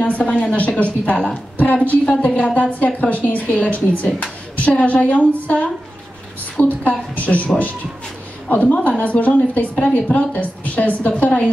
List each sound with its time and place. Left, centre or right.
0.0 s a woman's voice: left
6.8 s a woman's voice: left